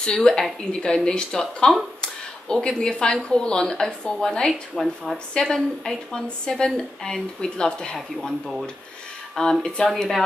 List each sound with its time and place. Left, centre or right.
0.0 s a woman's voice: centre
2.0 s a sound: centre
2.8 s a woman's voice: centre
4.7 s speech: centre
5.1 s a woman's voice: centre
7.9 s speech: centre
9.4 s a woman's voice: centre